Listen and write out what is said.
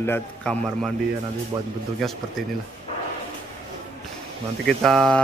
Lihat kamar mandi ya, nanti buat bentuknya seperti inilah. Nanti kita